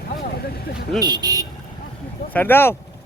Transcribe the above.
ছাড় দাও।